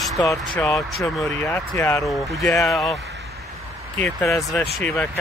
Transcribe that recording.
Tartsa a csömöri átjáró. Ugye a 2000-es évek